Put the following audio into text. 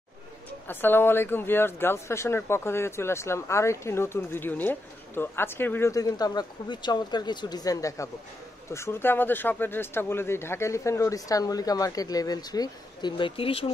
আসসালামু আলাইকুম viewers, girls ফ্যাশনের পক্ষ থেকে চলে আসলাম আরো একটি নতুন ভিডিও নিয়ে। তো আজকের ভিডিওতে কিন্তু আমরা খুবই চমৎকার কিছু ডিজাইন দেখাবো। তো শুরুতে আমাদের শপ অ্যাড্রেসটা বলে দিই, Dhaka Elephant Road, Eastern Mallika Market, level 3, 3/30।